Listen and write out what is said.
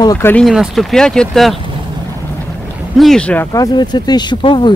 Калинина 105 это ниже, оказывается, это еще повыше.